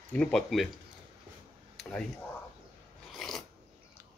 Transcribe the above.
E não pode comer. Aí.